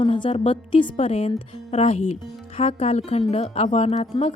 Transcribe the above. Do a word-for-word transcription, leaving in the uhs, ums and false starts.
हजार बत्तीसपर्यंत राहील. हा कालखंड आव्हानात्मक.